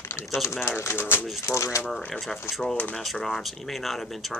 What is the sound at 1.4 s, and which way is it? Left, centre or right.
Speech, left.